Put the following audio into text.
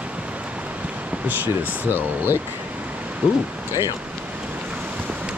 This shit is slick. Ooh, damn.